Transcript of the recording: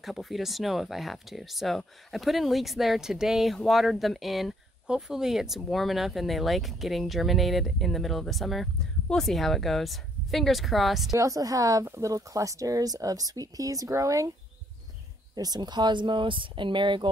A couple feet of snow if I have to. So I put in leeks there today, watered them in. Hopefully it's warm enough and they like getting germinated in the middle of the summer. We'll see how it goes. Fingers crossed. We also have little clusters of sweet peas growing. There's some cosmos and marigold.